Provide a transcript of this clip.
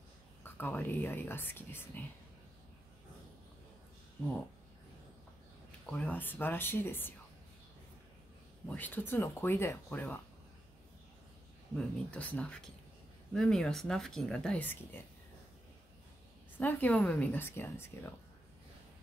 関わり合いが好きですね。もうこれは素晴らしいですよ。もう一つの恋だよ、これは。ムーミンとスナフキン。ムーミンはスナフキンが大好きで、スナフキンはムーミンが好きなんですけど。